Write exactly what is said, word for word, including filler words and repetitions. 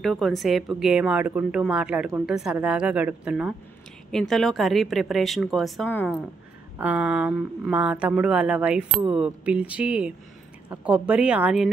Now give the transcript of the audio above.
కొంతసేపు గేమ్ ఆడుకుంటూ మాట్లాడుకుంటూ సరదాగా గడుపుతున్నాం. ఇంతలో కర్రీ ప్రిపరేషన్ కోసం మా తమ్ముడు వాళ్ళ వైఫ్ పిలిచి కొబ్బరి ఆనియన్.